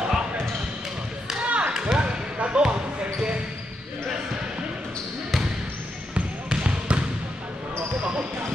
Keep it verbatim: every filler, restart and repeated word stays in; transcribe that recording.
回来，来多往前接。